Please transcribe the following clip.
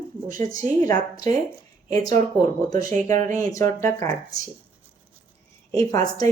বসেছি, রাত্রে এঁচড় করব, তো সেই কারণে এঁচড়টা কাটছি। এই ফার্স্ট টাইম।